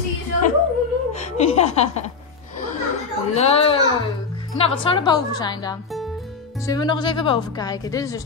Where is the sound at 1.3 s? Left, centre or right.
Centre.